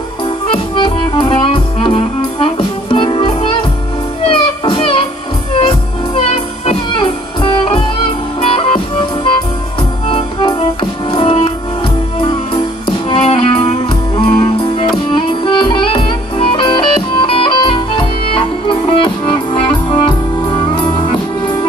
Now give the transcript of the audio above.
(no speech)